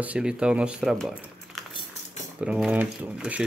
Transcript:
Facilitar o nosso trabalho. Pronto, deixei.